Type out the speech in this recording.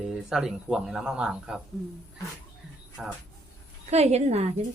ซาเล้งพ่วงนี่ล่ะมาม้างครับ อืมค่ะ ครับ เคยเห็นหน้าเห็น